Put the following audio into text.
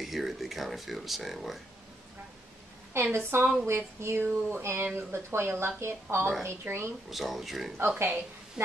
Hear it, they kind of feel the same way. And the song with you and LeToya Luckett, All a Dream? Was All a Dream. Okay.